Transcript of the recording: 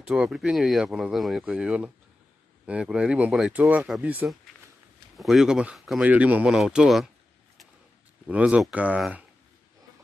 Toa pilipili yenyewe hii hapo, nadhani unaiona. Kuna elimu ambayo naitoa kabisa. Kwa hiyo kama ile elimu ambayo naotoa unaweza uka.